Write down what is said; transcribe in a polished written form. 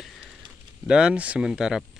Dan sementara.